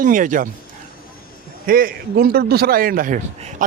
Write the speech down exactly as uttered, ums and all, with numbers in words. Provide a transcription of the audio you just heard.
घ्यायच्या. हे गुंटूर दुसरा एंड आहे.